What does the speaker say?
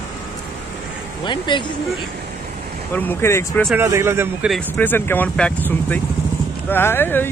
Wine পেয়েছিস নাকি? ওর মুখের এক্সপ্রেশনটা দেখলাম যে মুখের এক্সপ্রেশন কেমন ফ্যাক্ট শুনতেই। তো হ্যাঁ, ওই।